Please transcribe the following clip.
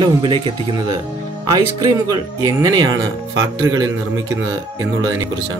മുമ്പിലേക്ക് എത്തിക്കുന്നത് ഐസ്ക്രീമുകൾ എങ്ങനെയാണ് ഫാക്ടറികളിൽ നിർമ്മിക്കുന്നത് എന്നുള്ളതിനെക്കുറിച്ചാണ്.